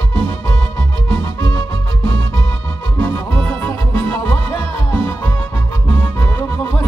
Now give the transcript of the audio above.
Y nos vamos hasta Juxtlahuaca. Con un compuesto.